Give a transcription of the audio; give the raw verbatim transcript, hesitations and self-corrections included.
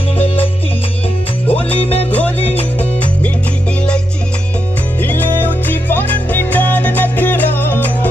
भोली में घोली मीठी इलायची, हिले ऊंची फौरन रिटर्न नखरा।